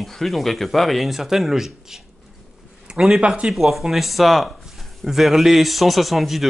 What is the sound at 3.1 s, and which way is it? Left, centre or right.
Speech, right.